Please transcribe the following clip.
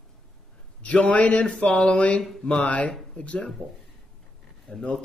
Join in following my example. And note